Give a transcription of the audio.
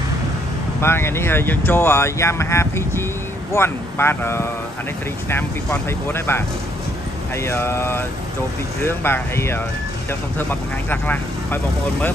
បាទថ្ងៃនេះយើងចូល Yamaha PG1 បាទអានេះស៊េរីឆ្នាំ2024ហើយបាទហើយចូលពីរគ្រឿងបាទហើយចឹងសូមធ្វើបទបង្ហាញខ្លះៗឲ្យបងប្អូនមើល។